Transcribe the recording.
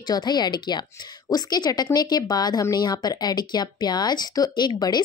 चौथाई ऐड किया। उसके चटकने के बाद हमने यहाँ पर ऐड किया प्याज। तो एक बड़े